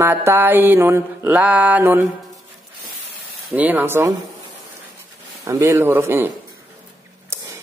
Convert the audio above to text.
Matainun, lanun. Ini langsung ambil huruf ini.